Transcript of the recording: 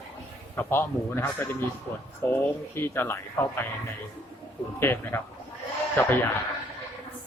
กระเพาะหมูนะครับ ก็จะมีส่วนโค้งที่จะไหลเข้าไปในกรุงเทพนะครับ เจ้าพระยา